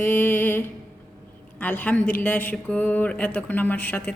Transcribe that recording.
আলহামদুলিল্লাহ, শুকুর। এতক্ষণ আমার সাথে।